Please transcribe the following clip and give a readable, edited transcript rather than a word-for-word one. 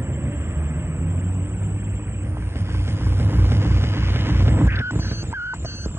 (no speech)